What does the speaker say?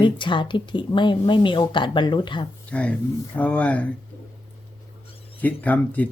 มิจฉาทิฏฐิไม่มีโอกาสบรรลุธรรม ใช่ เพราะว่า คิดทำจิต